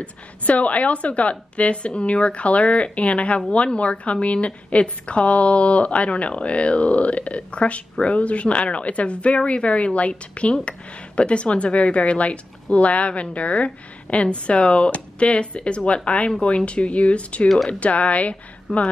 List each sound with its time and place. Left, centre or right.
0.0 s a woman's voice: left